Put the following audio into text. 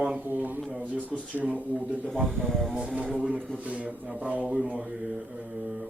Банку, в зв'язку з чим у Дельтабанка могло виникнути право вимоги.